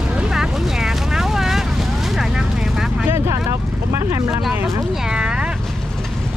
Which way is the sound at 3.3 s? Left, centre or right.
Right.